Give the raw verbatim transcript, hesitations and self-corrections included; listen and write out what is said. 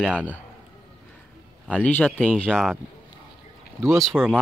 Olhada. Ali já tem já duas formadas.